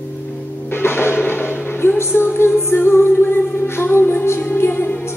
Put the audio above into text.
You're so consumed with how much you get.